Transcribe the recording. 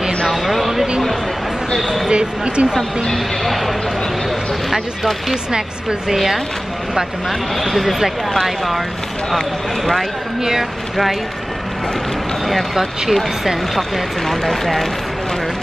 An hour already. Zaya's eating something. I just got a few snacks for Zaya, Batama, because it's like 5 hours ride from here, drive. Yeah, I've got chips and chocolates and all that jazz for her.